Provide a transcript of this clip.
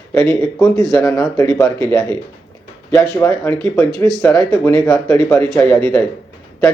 यांनी 29 जणांना तडीपार केले आहे. याशिवाय आणखी 25 सराईत गुन्हेगार तडीपारीच्या यादीत आहेत.